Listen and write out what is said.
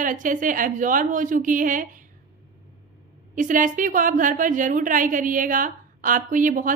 अच्छे से एब्जॉर्ब हो चुकी है। इस रेसिपी को आप घर पर ज़रूर ट्राई करिएगा, आपको ये बहुत